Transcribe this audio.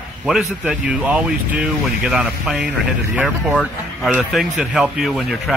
What is it that you always do when you get on a plane or head to the airport? Are the things that help you when you're traveling?